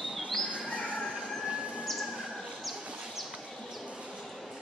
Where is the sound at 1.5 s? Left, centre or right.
Right.